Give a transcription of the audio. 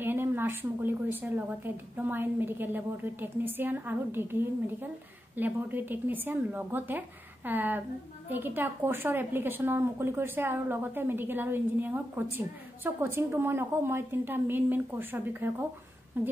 ANM nurse মুকলি কৰিছে, লগতে Diploma in Medical Laboratory Technician আৰু Degree in Medical Laboratory Technician, লগতে এইকেইটা কৰ্চৰ এপ্লিকেশ্যনৰ মুকলি কৰিছে আৰু লগতে মেডিকেল আৰু ইঞ্জিনিয়াৰিঙৰ কোচিং। চ' কোচিংটো মই নকওঁ, মই তিনিটা মেইন মেইন কৰ্চৰ বিষয়ে কওঁ।